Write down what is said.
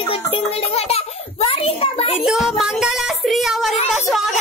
ಇದು ಮಂಗಳಶ್ರೀ ಅವರಿಂದ ಸ್ವಾಗತ.